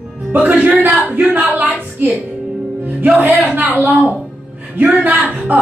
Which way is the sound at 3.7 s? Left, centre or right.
Right.